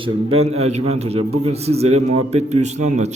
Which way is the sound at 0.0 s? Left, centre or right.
Right.